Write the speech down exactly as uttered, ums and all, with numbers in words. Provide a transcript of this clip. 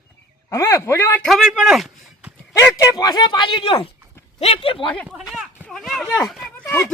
હવે ભોલે વાત ખબર પડે. એક કે પોસે પાડી દ્યો, એક કે પોસે.